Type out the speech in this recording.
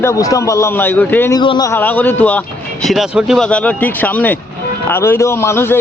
এটা বুঝতাম পারলাম না, এগুলো ট্রেন এগুলো খাড়া করে তোয়া সিরাজপট্টি বাজারের ঠিক সামনে। আর ওই মানুষ।